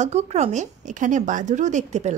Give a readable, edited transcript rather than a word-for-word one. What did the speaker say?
ভাগ্যক্রমে এখানে বাদুড়ও দেখতে পেলাম।